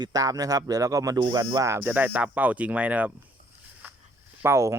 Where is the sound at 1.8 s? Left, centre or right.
Right.